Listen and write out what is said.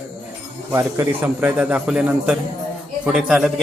वारकरी संप्रदाय दाखवल्यानंतर पुढे चालत.